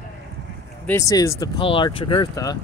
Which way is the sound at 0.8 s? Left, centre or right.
Centre.